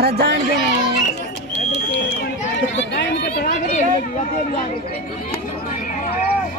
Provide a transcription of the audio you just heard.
जान दे।